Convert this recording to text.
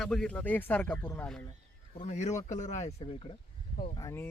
बघितला तर एकसारखा पूर्ण आलेला आहे, पूर्ण हिरवा कलर आहे सगळीकडं. हो. आणि.